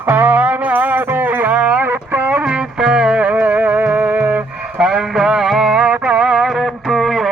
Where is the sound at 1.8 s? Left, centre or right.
Right.